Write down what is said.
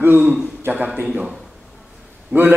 Gương cho các tín đồ. Người là